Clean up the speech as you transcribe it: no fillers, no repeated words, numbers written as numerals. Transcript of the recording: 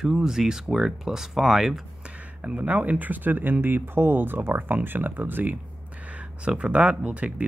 2z squared plus 5. And we're now interested in the poles of our function f of z. So for that, we'll take the